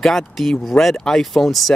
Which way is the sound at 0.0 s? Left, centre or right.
Centre.